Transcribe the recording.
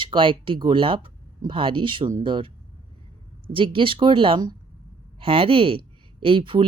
কয়েকটি গোলাপ ভারী সুন্দর। জিজ্ঞেস করলাম, হ্যাঁ রে, এই ফুল।